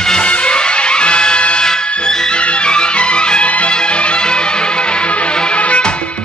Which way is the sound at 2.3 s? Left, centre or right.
Left.